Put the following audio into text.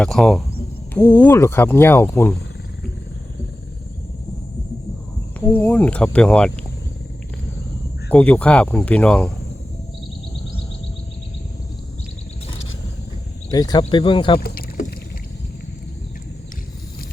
กเฮาพูนครับยาวพุ่น พูนครับไปฮอด กกยูคาพุ่นพี่น้อง ไปครับไปเบิ่งครับ